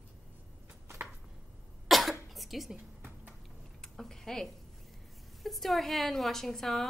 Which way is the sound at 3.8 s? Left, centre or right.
Centre.